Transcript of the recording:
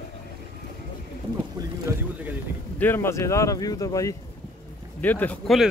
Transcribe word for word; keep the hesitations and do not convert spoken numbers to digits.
ډېر مزیدار ویو ده بھائی، ډېر د ښکلی.